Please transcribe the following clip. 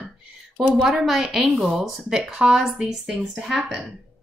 Well, what are my angles that cause these things to happen?